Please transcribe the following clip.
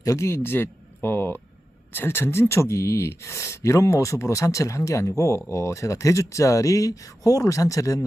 여기 이제 제일 전진촉이 이런 모습으로 산채를 한 게 아니고 제가 대주짜리 호를 산채를.